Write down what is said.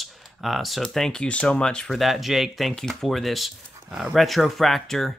So thank you so much for that, Jake. Thank you for this Retrofractor.